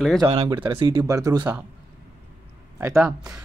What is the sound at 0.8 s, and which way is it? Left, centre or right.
Speech, right.